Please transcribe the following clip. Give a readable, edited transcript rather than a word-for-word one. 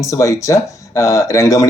വഹിച്ച രംഗമണി.